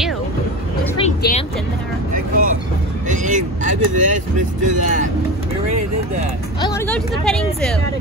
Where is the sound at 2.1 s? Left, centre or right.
Right.